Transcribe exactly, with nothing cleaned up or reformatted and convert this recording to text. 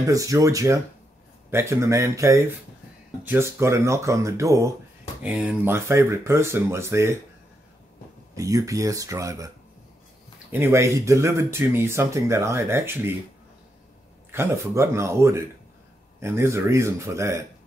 It's George here, back in the man cave. Just got a knock on the door and my favorite person was there, the U P S driver. Anyway, he delivered to me something that I had actually kind of forgotten I ordered, and there's a reason for that.